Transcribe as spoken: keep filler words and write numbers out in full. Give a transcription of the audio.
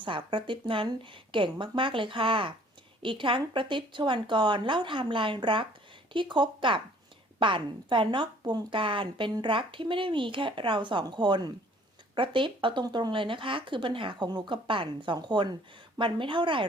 สาวกระติ๊บนั้นเก่งมากๆเลยค่ะ อีกทั้งกระติ๊บชวันกรเล่าไทม์ไลน์รักที่คบกับปั่นแฟนนอกวงการเป็นรักที่ไม่ได้มีแค่เราสองคน กระติ๊บเอาตรงๆเลยนะคะ คือปัญหาของหนูกับปั่นสองคน มันไม่เท่าไหร่